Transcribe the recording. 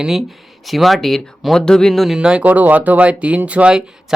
শ্রেণী সীমাটির মধ্যবিন্দু নির্ণয় করো অথবা 3 6।